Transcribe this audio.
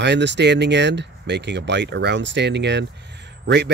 Behind the standing end, making a bight around the standing end, right